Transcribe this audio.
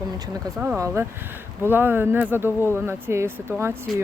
Нічого не казала, але була незадоволена цією ситуацією.